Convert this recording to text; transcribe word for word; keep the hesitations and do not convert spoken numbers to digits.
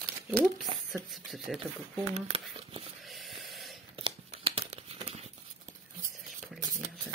Oups, ça, ça, ça, ça, beaucoup, hein. Message pour les vierges.